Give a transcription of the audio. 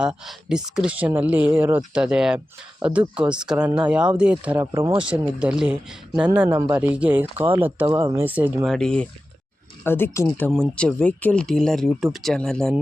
ಡಿಸ್ಕ್ರಿಪ್ಷನಲ್ಲಿ ಇರುತ್ತದೆ. ಅದಕ್ಕೋಸ್ಕರ ಯಾವುದೇ ಥರ ಪ್ರಮೋಷನ್ ಇದ್ದಲ್ಲಿ ನನ್ನ ನಂಬರಿಗೆ ಕಾಲ್ ಅಥವಾ ಮೆಸೇಜ್ ಮಾಡಿ. ಅದಕ್ಕಿಂತ ಮುಂಚೆ ವೆಹಿಕಲ್ ಡೀಲರ್ ಯೂಟ್ಯೂಬ್ ಚಾನಲನ್ನು.